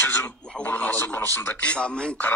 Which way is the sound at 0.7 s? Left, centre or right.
Left.